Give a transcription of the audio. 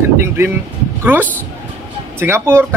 Genting Dream Cruise Singapura.